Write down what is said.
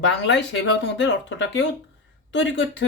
বাংলায় সেভাবে তোমাদের অর্থটাকেও তৈরি করতে।